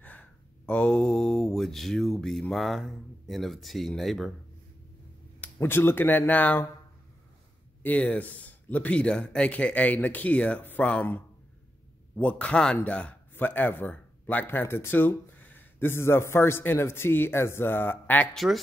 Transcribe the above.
Oh, would you be mine, NFT neighbor? What you're looking at now is Lupita, aka Nakia from Wakanda Forever, Black Panther 2. This is her first NFT as an actress.